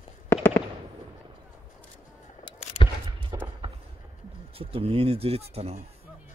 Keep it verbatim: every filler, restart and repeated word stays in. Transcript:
ちょっと右にずれてたな。